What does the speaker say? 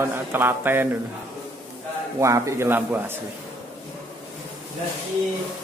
Telaten. Wah, apik iki lampu asli.